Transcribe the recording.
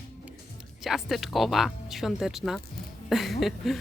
Ciasteczkowa, świąteczna.